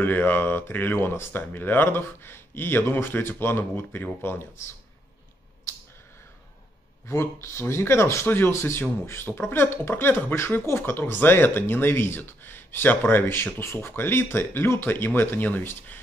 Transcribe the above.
Более триллиона 100 миллиардов, и я думаю, что эти планы будут перевыполняться. Вот возникает вопрос, что делать с этим имуществом? У проклятых большевиков, которых за это ненавидит вся правящая тусовка люто, им эта ненависть